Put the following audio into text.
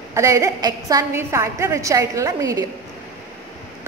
അതായത് X and V factor rich ആയിട്ടുള്ള medium.